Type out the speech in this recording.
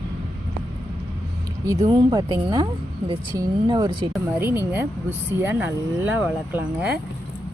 இதுவும் பார்த்திங்கன்னா இந்த சின்ன ஒரு செடி மாதிரி நீங்கள் புஸ்ஸியாக நல்லா வளர்க்கலாங்க.